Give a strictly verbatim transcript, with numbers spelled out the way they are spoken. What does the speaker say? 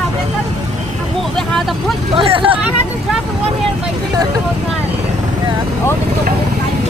I had to drive with one hand like pretty much the whole time. Yeah. Oh,